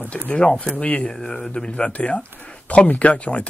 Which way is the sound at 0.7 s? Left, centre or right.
Left.